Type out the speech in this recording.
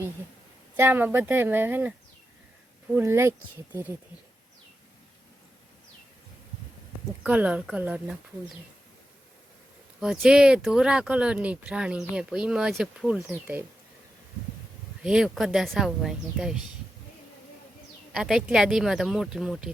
ચામાં બધાયમાં હે ને ફૂલ લાગીએ ધીરે ધીરે. કલર કલરના ફૂલ હે. હજે ધોરા કલરની પ્રાણી હે, પણ એમાં હજે ફૂલ નથી આવ્યું. હે કદાચ આવવા અહીંયા તો આવી. આ તો એટલા દીમાં તો મોટી મોટી.